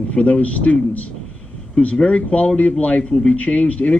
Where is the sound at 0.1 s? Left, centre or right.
Left.